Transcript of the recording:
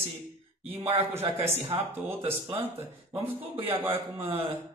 E o maracujá cresce rápido, outras plantas, vamos cobrir agora com uma.